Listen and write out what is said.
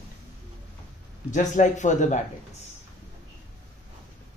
Just like further bad debts.